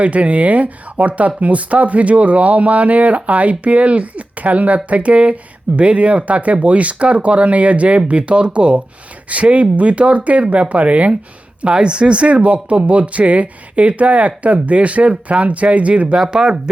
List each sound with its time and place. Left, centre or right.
0.0 s speech: right
16.3 s speech: centre